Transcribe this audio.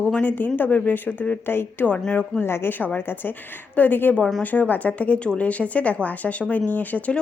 ভগবানের দিন, তবে বৃহস্পতিবারটা একটু অন্যরকম লাগে সবার কাছে। তো এদিকে বরমশাইও বাজার থেকে চলে এসেছে। দেখো আসার সময় নিয়ে এসেছিলো।